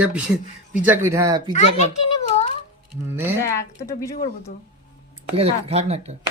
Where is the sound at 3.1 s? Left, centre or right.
Centre.